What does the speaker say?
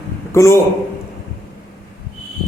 Ikkunu.